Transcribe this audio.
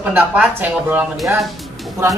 Pendapat saya ngobrol sama dia, ukuran.